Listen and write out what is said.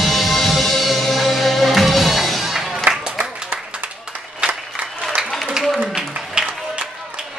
Michael Jordan.